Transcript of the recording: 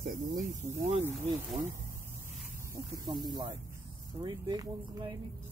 At least one big one. I think it's gonna be like three big ones maybe.